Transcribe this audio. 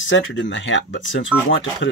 Centered in the hat, but since we want to put